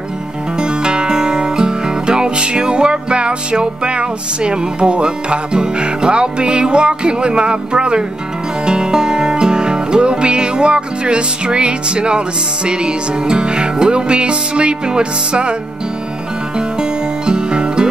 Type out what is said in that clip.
Don't you worry about your bouncing boy, Papa. I'll be walking with my brother. We'll be walking through the streets in all the cities, and we'll be sleeping with the sun.